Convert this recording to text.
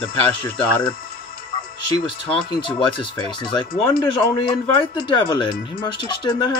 The pastor's daughter. She was talking to what's-his-face, and he's like, one does only invite the devil in. He must extend the